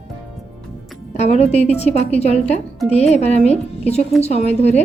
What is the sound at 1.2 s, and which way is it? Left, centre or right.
A woman's voice, left.